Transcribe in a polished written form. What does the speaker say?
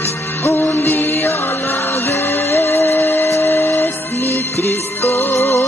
Un día a la vez, mi Cristo.